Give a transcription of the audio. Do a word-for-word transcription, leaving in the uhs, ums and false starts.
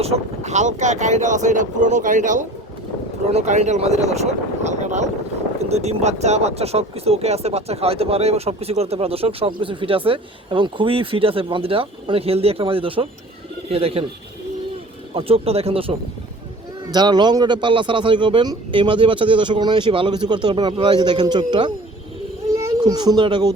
দর্শক হালকা কানিডাল আছে, এটা পুরনো কানিডাল, পুরনো কানিডাল মাদিরা দর্শক, হালকা ডাল, কিন্তু ডিম বাচ্চা বাচ্চা সব কিছু ওকে আছে, বাচ্চা খাওয়াইতে পারে এবং সব কিছু করতে পারে দর্শক, সব কিছু ফিট আছে এবং খুবই ফিট আছে মাদিটা, অনেক হেলদি একটা মাদি দর্শক। এই দেখেন আর চোখটা দেখেন দর্শক, যারা লং রোডে পাল্লা ছাড়াছাড়ি করবেন এই মাদির বাচ্চা দিয়ে দর্শক অনায়াসে ভালো কিছু করতে পারবেন আপনারা। এই যে দেখেন চোখটা খুব সুন্দর একটা।